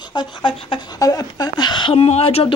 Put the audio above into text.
I dropped.